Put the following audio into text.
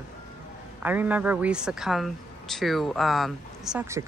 I remember we used to come to, it's actually